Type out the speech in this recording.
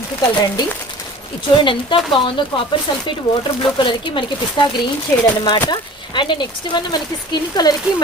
Colour అండి. ఇది చూడండి ఎంత బాగుందో. Copper sulphate water blue colour కి మనకి పిస్తా గ్రీన్ షేడ్ అనమాట. And next one మనకి స్కిన్ కలర్ కి.